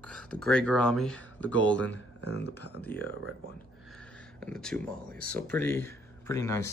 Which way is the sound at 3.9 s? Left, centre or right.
Centre.